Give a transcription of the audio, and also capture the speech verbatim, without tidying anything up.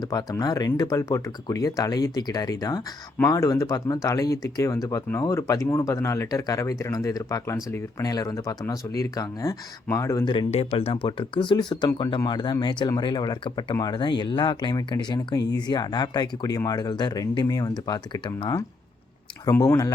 பார்த்தோம்னா ரெண்டு பல் போட்டிருக்கக்கூடிய தலையீத்து கிடாரி தான். மாடு வந்து பார்த்தோம்னா தலையீத்துக்கே வந்து பார்த்தோம்னா ஒரு பதிமூணு பதினாலு லிட்டர் கறவை திறன் வந்து எதிர்பார்க்கலாம்னு சொல்லி விற்பனையாளர் வந்து பார்த்தோம்னா சொல்லியிருக்காங்க. மாடு வந்து ரெண்டே பல் தான் போட்டிருக்கு. சுழி சுத்தம் கொண்ட மாடு தான். மேய்ச்சல் முறையில் வளர்க்கப்பட்ட மாடு தான். எல்லா கிளைமேட் கண்டிஷனுக்கும் ஈஸியாக அடாப்ட் ஆகிக்கக்கூடிய மாடுகள் தான் ரெண்டுமே வந்து பார்த்துக்கிட்டோம்னா ரொம்பவும் நல்ல.